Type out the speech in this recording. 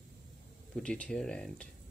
Put it here and